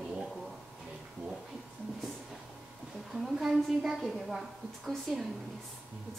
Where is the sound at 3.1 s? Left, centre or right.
Centre.